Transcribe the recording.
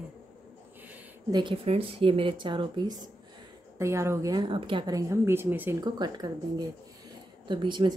देखिए फ्रेंड्स, ये मेरे चारों पीस तैयार हो गए हैं। अब क्या करेंगे, हम बीच में से इनको कट कर देंगे। तो बीच में से।